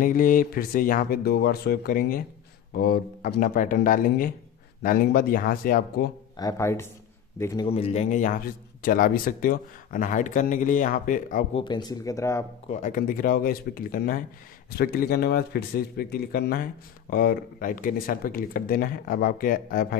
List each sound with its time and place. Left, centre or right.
0.0 s speech: left
6.3 s speech: centre
7.6 s a man's voice: left
11.6 s speech: centre
12.6 s speech: left